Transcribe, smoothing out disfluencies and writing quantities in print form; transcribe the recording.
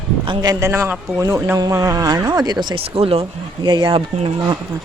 Ang ganda ng mga puno ng mga ano dito sa school, oh. Yayabong ng mga.